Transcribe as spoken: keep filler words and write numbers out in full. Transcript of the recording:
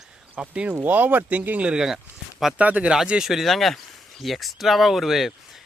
அப்படின்னு ஓவர் திங்கிங்கில் இருக்காங்க. பத்தாத்துக்கு ராஜேஸ்வரி தாங்க எக்ஸ்ட்ராவாக ஒரு.